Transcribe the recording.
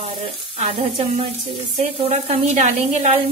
और आधा चम्मच से थोड़ा कम ही डालेंगे लाल।